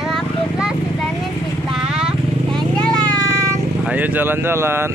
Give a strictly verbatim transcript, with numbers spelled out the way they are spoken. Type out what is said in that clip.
Kita jalan-jalan. Ayo jalan-jalan.